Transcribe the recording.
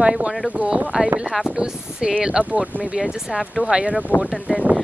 I wanted to go, I will have to sail a boat. Maybe I just have to hire a boat and then